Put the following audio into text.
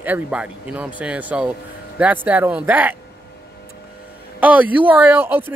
Everybody, you know what I'm saying? So that's that on that. URL Ultimate.